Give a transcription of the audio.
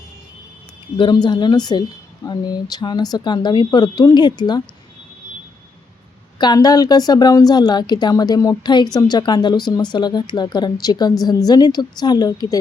गरम झालं नसेल. आणि छान असा कांदा मी परतून घेतला. कांदा हलकासा ब्राऊन झाला की त्यामध्ये मोठा एक चमचा कांदा लसूण मसाला घातला, कारण चिकन झणझणीत झालं की.